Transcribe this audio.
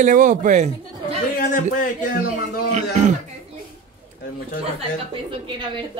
Dile vos, pues. Díganle, pues, quién lo mandó ya. El muchacho aquel. Pensó que era verdad.